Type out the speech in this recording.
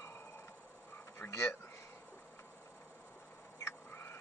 Forget.